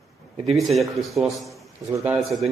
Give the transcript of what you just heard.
І дивіться, як Христос звертається до